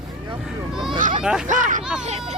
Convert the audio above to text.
Yapmıyorum lan.